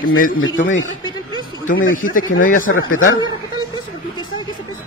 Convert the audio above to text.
Tú me dijiste que no ibas a respetar. No voy a respetar el precio porque usted sabe que ese precio.